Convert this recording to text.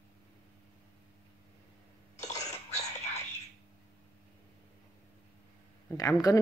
I'm going to